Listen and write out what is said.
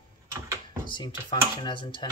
seem to function as intended.